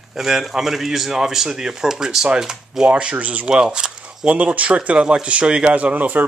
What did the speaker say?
And then I'm going to be using obviously the appropriate size washers as well. One little trick that I'd like to show you guys, I don't know if